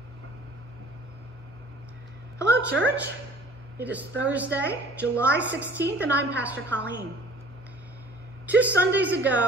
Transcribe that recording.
Hello, church. It is Thursday, July 16th, and I'm Pastor Colleen. 2 Sundays ago,